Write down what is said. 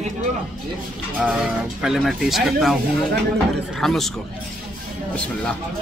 पहले मैं टेस्ट करता हूँ हमस को। बिस्मिल्लाह।